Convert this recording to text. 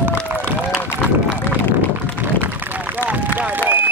Да.